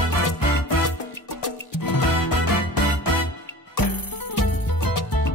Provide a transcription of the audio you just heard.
(no speech)